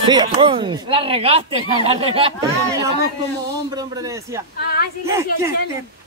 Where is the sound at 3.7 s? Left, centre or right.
Centre.